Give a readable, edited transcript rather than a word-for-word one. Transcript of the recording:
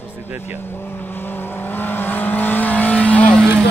Στην τέτοια.